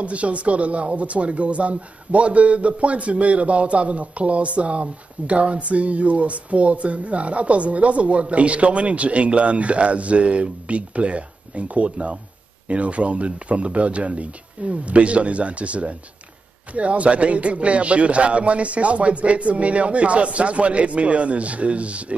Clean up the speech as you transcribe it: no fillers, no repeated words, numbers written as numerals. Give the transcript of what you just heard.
Competition scored a lot, over 20 goals. But the point you made about having a clause guaranteeing you a spot, and that doesn't work that way. He's coming into England as a big player in court now, you know, from the Belgian league, based on his antecedent. Yeah, so I think big player, but if you check the money, 6.8 million pounds. 6.8 million is.